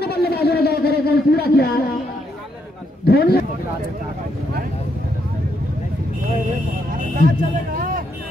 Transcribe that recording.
बल्लेबाजों ने दौड़कर एक रन पूरा किया। धोनी।